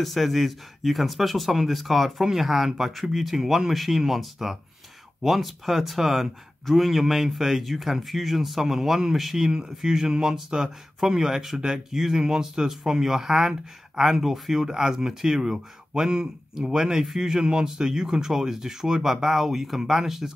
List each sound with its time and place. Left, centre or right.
0.0 s speech: centre
6.9 s speech: centre
15.9 s speech: centre